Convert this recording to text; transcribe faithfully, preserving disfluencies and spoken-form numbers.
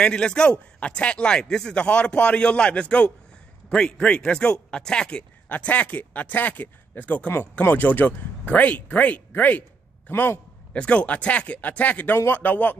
Andy, let's go. Attack life. This is the harder part of your life. Let's go. Great, great. Let's go. Attack it. Attack it. Attack it. Let's go. Come on. Come on, JoJo. Great, great, great. Come on. Let's go. Attack it. Attack it. Don't walk. Don't walk.